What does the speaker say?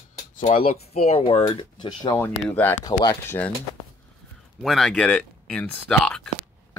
So I look forward to showing you that collection when I get it in stock.